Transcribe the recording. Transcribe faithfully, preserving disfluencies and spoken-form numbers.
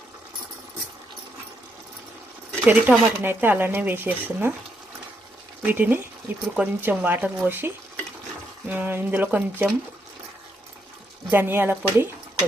Cherry టమాటాని అయితే అలానే వేసేస్తున్నా. వీటిని ఇప్పుడు కొంచెం వాటర్ పోసి ఇందులో కొంచెం ధనియాల పొడి.